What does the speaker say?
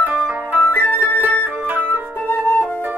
(no speech)